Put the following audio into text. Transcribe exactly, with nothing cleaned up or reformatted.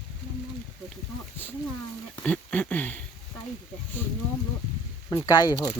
น้ำมันเผื่อสิทอดบ่ได้ง่ายแหละ ไกลสิแต่คุณโยมโลด มันไกลโพด